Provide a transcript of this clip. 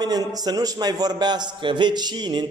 Să nu-și mai vorbească, vecinii.